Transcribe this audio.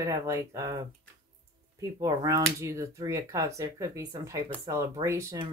Could have like people around you, the Three of Cups. There could be some type of celebration,